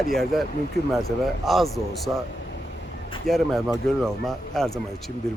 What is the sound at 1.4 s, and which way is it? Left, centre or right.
Speech, centre.